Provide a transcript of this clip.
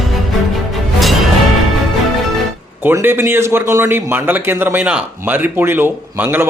కొండేపి నియోజకవర్గంలోని మండల కేంద్రమైన మర్రిపూడిలో మంగళవారం